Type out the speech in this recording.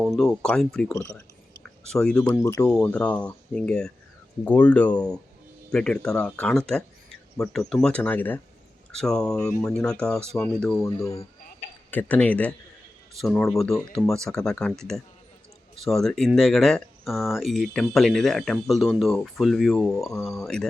ಒಂದು coin free ಕೊಡ್ತಾರೆ. So ಇದು ಬಂದ್ಬಿಟ್ಟು ಒಂಥರ ಹಿಂಗೆ ಗೋಲ್ಡ್ ಪ್ಲೇಟೆಡ್ ಥರ ಕಾಣುತ್ತೆ, ಬಟ್ ತುಂಬ ಚೆನ್ನಾಗಿದೆ. ಸೊ ಮಂಜುನಾಥ ಸ್ವಾಮಿದು ಒಂದು ಕೆತ್ತನೆ ಇದೆ. ಸೊ ನೋಡ್ಬೋದು, ತುಂಬ ಸಖತ್ತಾಗಿ ಕಾಣ್ತಿದೆ. ಸೊ ಅದ್ರ ಹಿಂದೆಗಡೆ ಈ ಟೆಂಪಲ್ ಏನಿದೆ, ಆ ಟೆಂಪಲ್ದು ಒಂದು ಫುಲ್ ವ್ಯೂ ಇದೆ.